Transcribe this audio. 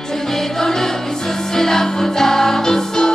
Le nez dans le ruisseau, c'est la faute à Rousseau.